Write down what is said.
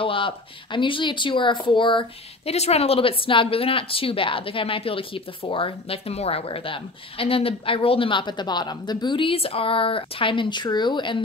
Up. I'm usually a 2 or a 4. They just run a little bit snug, but they're not too bad. Like I might be able to keep the 4, like the more I wear them. And then I rolled them up at the bottom. The booties are Time and Tru, and